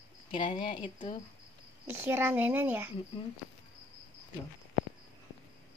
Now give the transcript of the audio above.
Kiranya itu. Dikira nenek ya? Tuh.